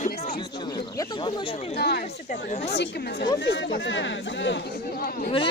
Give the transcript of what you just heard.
Я так думаю, що ти в університеті. Скільки ми?